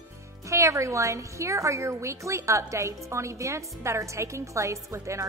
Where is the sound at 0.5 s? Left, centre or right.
Right.